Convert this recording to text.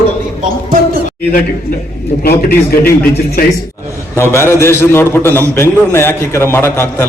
Bumper. That the property is getting digitalized. ನಾವು ಬೇರೆ ದೇಶದ ನೋಡ್ಬಿಟ್ಟು ನಮ್ಮ ಬೆಂಗಳೂರನ್ನ ಯಾಕೆ ಈ ತರ ಮಾಡಕ್ ಆಗ್ತಾ ಇಲ್ಲ?